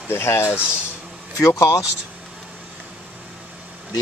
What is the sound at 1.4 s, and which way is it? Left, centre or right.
Speech, left.